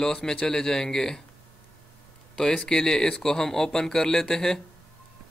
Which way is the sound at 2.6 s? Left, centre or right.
Centre.